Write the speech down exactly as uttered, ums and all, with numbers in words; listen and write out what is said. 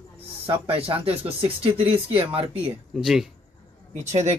सब पहचानते हैं इसको। सिक्सटी थ्री इसकी M R P है। जी। पीछे देख।